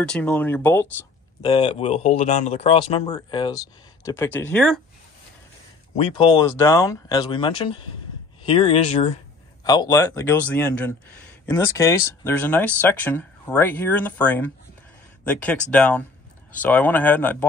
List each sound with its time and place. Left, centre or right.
0.0 s speech: centre
1.4 s speech: centre
5.9 s speech: centre
9.7 s speech: centre